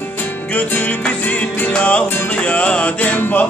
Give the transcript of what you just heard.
Götür bizi Pilavlı'ya dem.